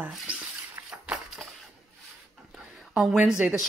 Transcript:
On Wednesday, the